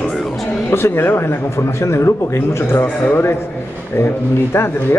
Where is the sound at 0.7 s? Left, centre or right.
Left.